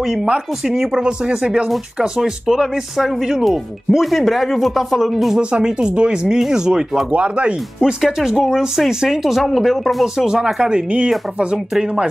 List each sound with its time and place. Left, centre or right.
0.0 s speech: centre
5.4 s speech: centre
7.1 s speech: right
7.8 s speech: centre
8.3 s speech: centre
10.2 s speech: centre